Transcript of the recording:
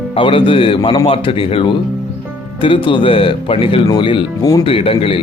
அவரது மனமாற்ற நிகழ்வு திருத்தூத பணிகள் நூலில் 3 இடங்களில்.